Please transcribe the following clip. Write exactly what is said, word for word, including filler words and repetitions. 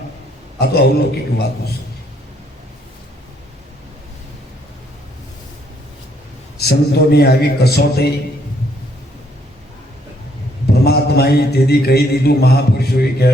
આ તો અવલૌકિક વાતો છે. સંતોની આવી કસોટી પરમાત્માએ તેથી કહી દીધું, મહાપુરુષોએ કે.